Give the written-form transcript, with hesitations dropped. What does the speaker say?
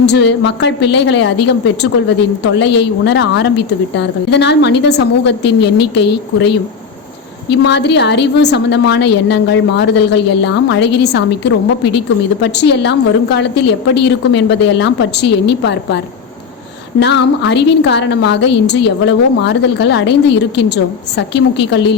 இன்று மக்கள் பிள்ளைகளை அதிகம் பெற்றுக்கொள்வதின் தொல்லையை உணர ஆரம்பித்து விட்டார்கள். இதனால் மனித சமூகத்தின் எண்ணிக்கை குறையும். இம்மாதிரி அறிவு சம்பந்தமான எண்ணங்கள், மாறுதல்கள் எல்லாம் அழகிரிசாமிக்கு ரொம்ப பிடிக்கும். இது பற்றி எல்லாம் வருங்காலத்தில் எப்படி இருக்கும் என்பதையெல்லாம் பற்றி எண்ணி பார்ப்பார். நாம் அறிவின் காரணமாக இன்று எவ்வளவோ மாறுதல்கள் அடைந்து இருக்கின்றோம். சக்கிமுக்கிகளில்.